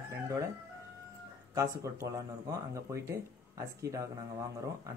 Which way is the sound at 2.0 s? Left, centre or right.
Centre.